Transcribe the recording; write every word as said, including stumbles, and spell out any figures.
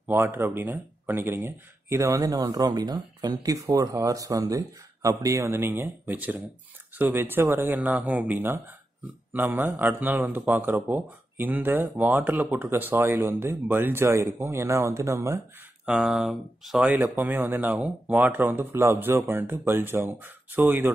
Water அப்படின்னு பண்ணிக்கிறீங்க. இதை வந்து என்ன பண்ணுறோம் அப்படின்னா twenty four hours வந்து அப்படியே வந்து நீங்கள் வச்சுருங்க. ஸோ வச்ச பிறகு என்ன ஆகும் அப்படின்னா நம்ம அடுத்த நாள் வந்து பார்க்குறப்போ இந்த வாட்டரில் போட்டிருக்க சாயில் வந்து பல்ஜ் ஆகிருக்கும். ஏன்னா வந்து நம்ம சாயில் எப்போவுமே வந்து என்ன ஆகும், வாட்டரை வந்து ஃபுல்லாக அப்சர்வ் பண்ணிட்டு பல்ஜ் ஆகும். ஸோ இதோட